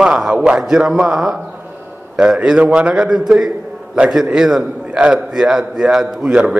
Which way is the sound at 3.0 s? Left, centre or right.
Centre.